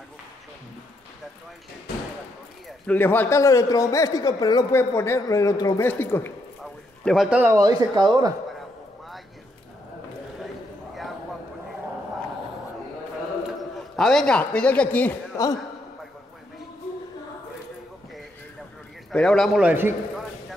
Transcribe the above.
Le faltan los electrodomésticos, pero él lo puede poner, los electrodomésticos. Le falta la lavadora y secadora. Ah, venga, venga que aquí. Ah. Pero hablámoslo a ver si.